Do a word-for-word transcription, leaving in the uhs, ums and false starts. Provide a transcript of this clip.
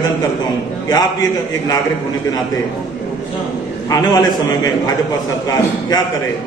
करता हूं कि आप भी एक, एक नागरिक होने के नाते आने वाले समय में भाजपा सरकार क्या करे।